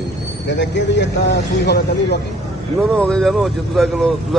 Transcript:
¿Desde qué día está su hijo detenido aquí? No, desde anoche, tú sabes que.